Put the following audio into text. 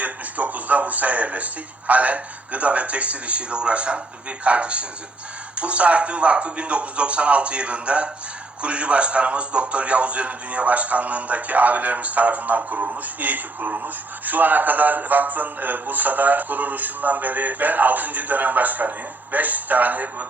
1979'da Bursa'ya yerleştik. Halen gıda ve tekstil işiyle uğraşan bir kardeşinizim. Bursa Artvin Vakfı 1996 yılında kurucu başkanımız Doktor Yavuz Yenidünya Başkanlığındaki abilerimiz tarafından kurulmuş. İyi ki kurulmuş. Şu ana kadar vakfın Bursa'da kuruluşundan beri ben 6. dönem başkanıyım. 5 tane